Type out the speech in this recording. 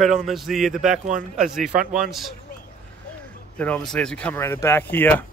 On them as the back one, as the front ones. Then obviously as we come around the back here,